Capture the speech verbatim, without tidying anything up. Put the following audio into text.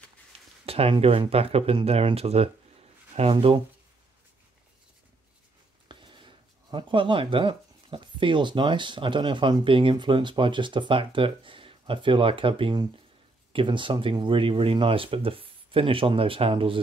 Tang going back up in there into the handle. I quite like that. That feels nice. I don't know if I'm being influenced by just the fact that I feel like I've been given something really, really nice, but the finish on those handles is